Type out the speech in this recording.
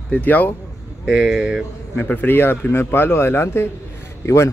De Thiago. Me prefería el primer palo adelante y bueno.